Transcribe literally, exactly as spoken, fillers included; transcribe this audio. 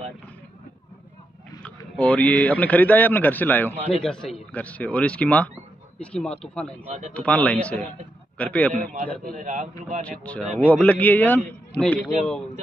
और ये आपने खरीदा है या अपने घर से लाए हो? नहीं, घर से ही है। घर से। और इसकी माँ? इसकी माँ तूफान लाइन। तूफान लाइन से है, घर पे अपने? घर पे। अच्छा अच्छा, वो अब लगी है यार? नहीं, वो।